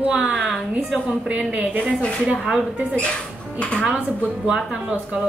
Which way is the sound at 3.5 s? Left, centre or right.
Left.